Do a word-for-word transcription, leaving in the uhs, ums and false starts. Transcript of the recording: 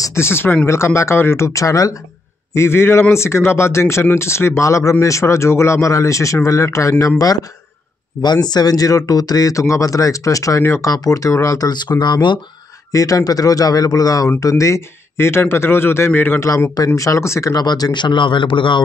This is friend, welcome back our YouTube channel. ఈ వీడియోలో మనం సికింద్రాబాద్ జంక్షన్ నుంచి శ్రీ బాలబ్రహ్మేశ్వర జోగులాంబ రైల్వే స్టేషన్ వెళ్ళే train number one seven zero two three Tungabhadra express train యొక్క పూర్తి వివరాలు తెలుసుకుందాము. ఈ ట్రైన్ ప్రతిరోజు అవైలబుల్గా ఉంటుంది. ఈ ట్రైన్ ప్రతిరోజు ఉదయం ఏడు గంటల ముప్పై నిమిషాలకు సికింద్రాబాద్ జంక్షన్లో అవైలబుల్గా.